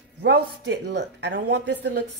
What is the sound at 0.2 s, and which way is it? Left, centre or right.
Speech, right.